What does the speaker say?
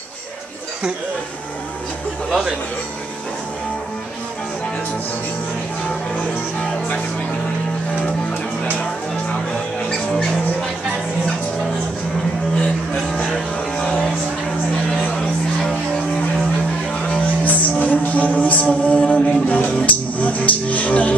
I love it.